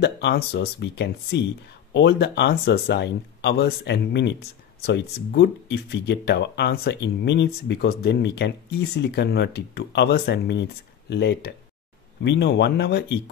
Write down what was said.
The answers, we can see all the answers are in hours and minutes. So it's good if we get our answer in minutes, because then we can easily convert it to hours and minutes later. We know 1 hour equals